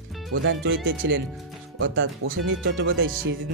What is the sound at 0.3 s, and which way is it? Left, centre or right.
Speech, right.